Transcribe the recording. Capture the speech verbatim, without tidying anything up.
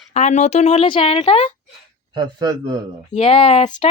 আর নতুন হলে চ্যানেলটা সাবস্ক্রাইব করে দাও। ইয়েস।